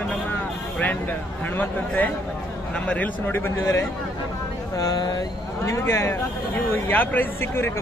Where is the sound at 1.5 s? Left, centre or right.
Left.